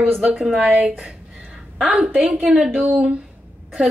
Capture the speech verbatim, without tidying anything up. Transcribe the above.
Was looking like. I'm thinking to do, cause